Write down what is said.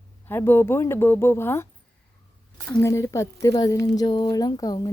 ആ ബോബോ ഉണ്ട്, ബോബോ വാ. അങ്ങനെ ഒരു 10-15ഓളം കവുങ്ങ്.